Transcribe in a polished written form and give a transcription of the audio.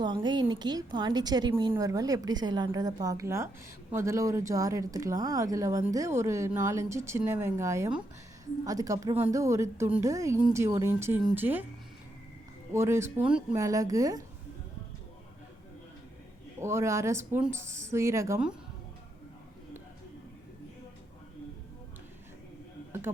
வாங்க இன்றைக்கி பாண்டிச்சேரி மீன் வறுவல் எப்படி செய்யலான்றதை பார்க்கலாம். முதல்ல ஒரு ஜார் எடுத்துக்கலாம். அதில் வந்து ஒரு 4-5 சின்ன வெங்காயம், அதுக்கப்புறம் வந்து ஒரு துண்டு இஞ்சி, ஒரு இன்ச்சு இஞ்சி, ஒரு ஸ்பூன் மிளகு, ஒரு அரை ஸ்பூன் சீரகம்,